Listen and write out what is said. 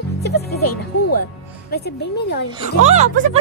Se você quiser ir na rua, vai ser bem melhor, entendeu? Oh, você pode